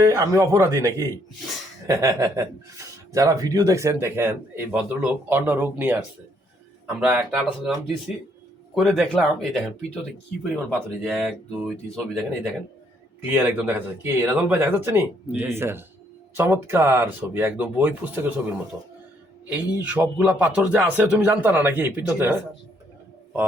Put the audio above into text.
আমি অপরাধী নাকি? যারা ভিডিও দেখছেন, দেখেন এই ভদ্রলোক অন্য রোগ নিয়ে আসছে। আমরা একটা আল্ট্রাসোনোগ্রাম দিয়েছি, করে দেখলাম এই দেখেন পিত্ততে কি পরিমাণ পাথর, এই যে 1 2 3 ছবি দেখেন, এই দেখেন ক্লিয়ার একদম দেখা যাচ্ছে। কি রাজল ভাই দেখা যাচ্ছে নি? স্যার। চমৎকার ছবি, একদম বই পুস্তকের ছবির মতো। এই সবগুলা পাথর যে আছে তুমি জানতা না নাকি পিত্ততে? হ্যাঁ?